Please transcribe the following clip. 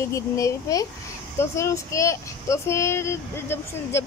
गिरने पे। तो फिर जब।